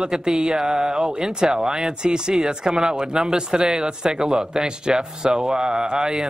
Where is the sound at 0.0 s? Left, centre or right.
Centre.